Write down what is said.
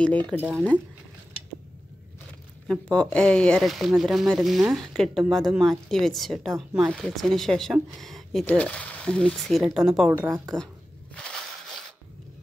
മിക്സിയിലേക്ക് ഇടുകയാണ്. അപ്പോൾ ഇരട്ടി മധുരം മരുന്ന് കിട്ടുമ്പോൾ അത് മാറ്റി വെച്ച് കേട്ടോ. മാറ്റി വെച്ചതിന് ശേഷം ഇത് മിക്സിയിലിട്ടൊന്ന് പൗഡറാക്കുക.